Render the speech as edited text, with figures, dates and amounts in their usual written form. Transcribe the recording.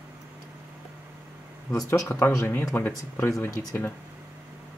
Застежка также имеет логотип производителя.